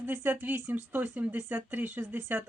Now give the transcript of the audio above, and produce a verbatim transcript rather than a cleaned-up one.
шістдесят вісім сто сімдесят три шістдесят.